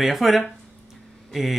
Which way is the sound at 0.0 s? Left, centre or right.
Centre.